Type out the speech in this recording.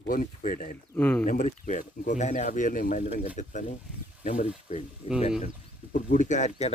Phone ఇచ్చిపోయాడు ఆయన, number ఇచ్చిపోయాడు. ఇంకొక ఆయన 50 ఏళ్ళు నేను మందిరం కట్టిస్తాను నెంబర్ ఇచ్చిపోయాడు. ఇప్పుడు గుడికి.